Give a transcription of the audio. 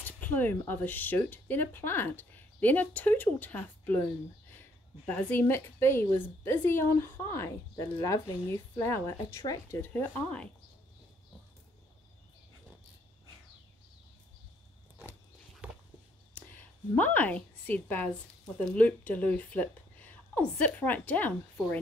Plume of a shoot, then a plant, then a tootle-tuft bloom. Buzzy McBee was busy on high. The lovely new flower attracted her eye. My, said Buzz with a loop-de-loo flip, I'll zip right down for a